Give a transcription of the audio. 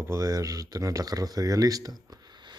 Poder tener la carrocería lista.